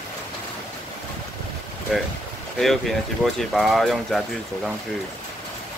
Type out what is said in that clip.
对，黑油瓶的起搏器，把它用夹具锁上去。